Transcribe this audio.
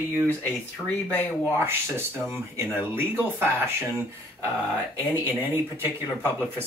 Use a 3-bay wash system in a legal fashion in any particular public facility.